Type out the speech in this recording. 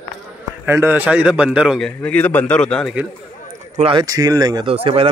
And शायद इधर बंदर होंगे, क्योंकि इधर बंदर होता है निखिल, थोड़ा आगे छीन लेंगे तो उसके पहले।